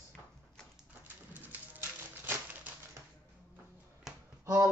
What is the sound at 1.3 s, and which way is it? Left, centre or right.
Typewriter, right.